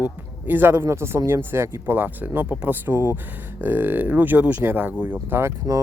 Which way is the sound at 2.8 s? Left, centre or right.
Right.